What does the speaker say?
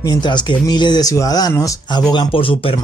Mientras que miles de ciudadanos abogan por su permanencia.